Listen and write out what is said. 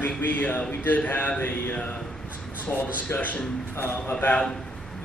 We did have a small discussion about